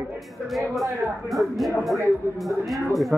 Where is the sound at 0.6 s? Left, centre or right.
Centre.